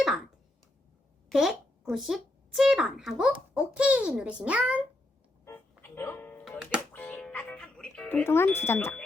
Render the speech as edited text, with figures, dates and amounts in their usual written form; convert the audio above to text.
197번, 197번 하고 OK 누르시면 뚱뚱한 주전자.